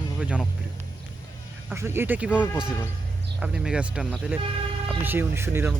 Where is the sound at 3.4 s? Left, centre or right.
Centre.